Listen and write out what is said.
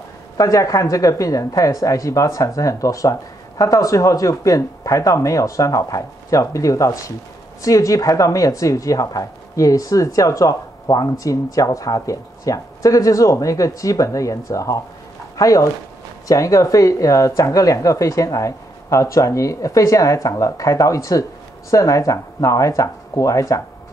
大家看这个病人，他也是癌细胞产生很多酸，他到最后就变排到没有酸好排，叫6到7，自由基排到没有自由基好排，也是叫做黄金交叉点。这样，这个就是我们一个基本的原则哈。还有讲一个长个两个肺腺癌啊，转移肺腺癌长了，开刀一次，肾癌长、脑癌长、骨癌长。